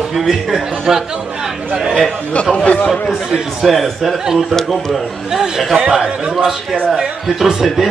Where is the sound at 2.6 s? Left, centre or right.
Left.